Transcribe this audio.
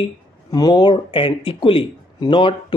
More and equally not to.